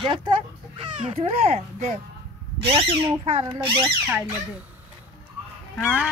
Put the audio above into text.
देख तो मिठू रे, देख देख मुँह फाड़लो, देख खाइ ले देख। हाँ।